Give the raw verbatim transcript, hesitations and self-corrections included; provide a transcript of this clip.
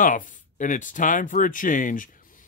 And it's time for a change.